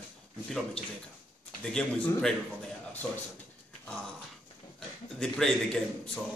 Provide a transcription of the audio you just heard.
Mpira umechezeka. The game is played over there. Sorry, sorry. They play the game. So.